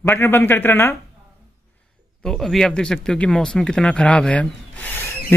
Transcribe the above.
Button बंद करते रहना। तो अभी आप देख सकते हो कि मौसम कितना ख़राब है।